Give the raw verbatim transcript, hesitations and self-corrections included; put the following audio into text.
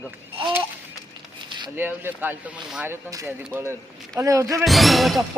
અલે અલે કાલ તો મને માર્યો તો ને ત્યાંથી બળે. અલે હજુ મેં તને હવે ચપ્પલ.